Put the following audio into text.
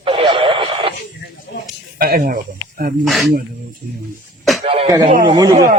အဲ့တော့ အဲ့ပြီးတော့ကျွန်တော်တို့ ကဲကဲမုံညိုပြော။